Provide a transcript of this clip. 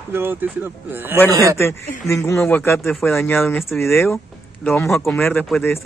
Bueno, gente, ningún aguacate fue dañado en este video. Lo vamos a comer después de este.